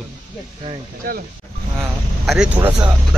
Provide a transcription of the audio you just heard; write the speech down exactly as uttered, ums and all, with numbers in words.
चलो. हाँ, अरे थोड़ा सा.